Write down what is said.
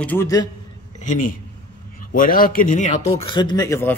موجودة هني، ولكن هني عطوك خدمة إضافية.